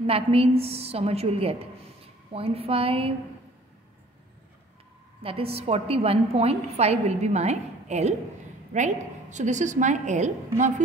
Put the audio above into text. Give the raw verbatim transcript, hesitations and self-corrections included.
That means how much you will get? zero point five, that is forty-one point five will be my L, right? So this is my L. Now if you